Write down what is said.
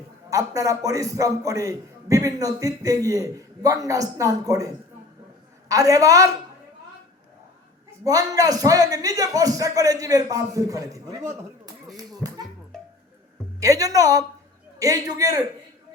আপনারা পরিশ্রম করে বিভিন্ন তীর্থে গিয়ে গঙ্গা স্নান করেন, আর এবার গঙ্গা স্বয়ং নিজে ভরসা করে জীবের পাপ দূর করে দিবে। এই জন্য এই যুগের।